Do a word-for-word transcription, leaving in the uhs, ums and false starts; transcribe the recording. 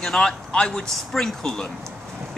And I, I would sprinkle them.